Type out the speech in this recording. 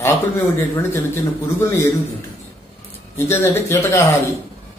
ఆకుల మీద ఉండేటువంటి చిన్న చిన్న పురుగుల్ని ఏరుకు తింటుంది. ఇంకేంటంటే కీటకాహారి.